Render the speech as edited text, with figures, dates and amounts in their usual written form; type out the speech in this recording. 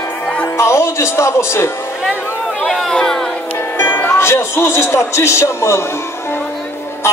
Aonde está você? Jesus está te chamando.